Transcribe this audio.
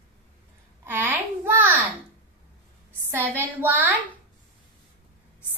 and 1. 7 1.